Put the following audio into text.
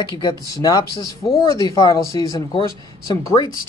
You've got the synopsis for the final season, of course. Some great